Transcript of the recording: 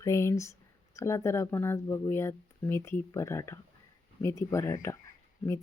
Friends, चला तर आपण आज बघूयात मेथी पराठा. मेथी पराठा. मेथी.